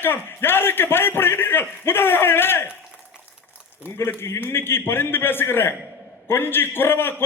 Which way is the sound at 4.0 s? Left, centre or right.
Left.